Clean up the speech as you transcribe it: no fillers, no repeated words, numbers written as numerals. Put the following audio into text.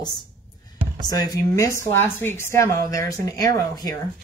So if you missed last week's demo, there's an arrow here.